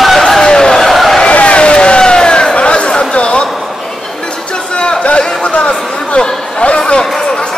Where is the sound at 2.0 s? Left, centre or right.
Left.